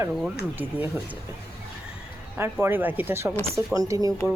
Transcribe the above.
আর ওর রুটি দিয়ে হয়ে যাবে। আর পরে বাকিটা সমস্ত কন্টিনিউ করব।